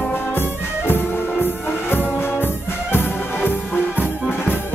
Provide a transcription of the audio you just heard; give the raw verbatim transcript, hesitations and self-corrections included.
(no speech)